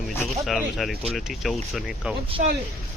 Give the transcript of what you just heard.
તમે જુઓ, સારામાં સારી ક્વોલિટી, 1451.